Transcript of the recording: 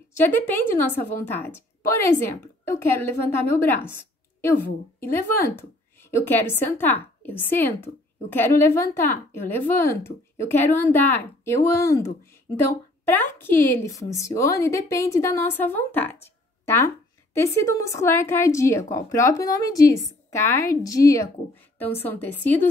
Já depende de nossa vontade. Por exemplo, eu quero levantar meu braço. Eu vou e levanto. Eu quero sentar, eu sento. Eu quero levantar, eu levanto. Eu quero andar, eu ando. Então, para que ele funcione, depende da nossa vontade, tá? Tecido muscular cardíaco, ó, o próprio nome diz, cardíaco. Então, são tecidos